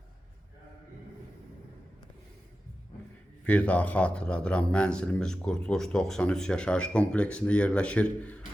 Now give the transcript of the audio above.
Bir daha xatırladıram, mənzilimiz Qurtuluş 93 yaşayış kompleksində yerləşir.